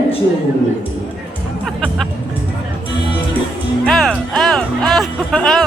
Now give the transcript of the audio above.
Oh, oh, oh, oh.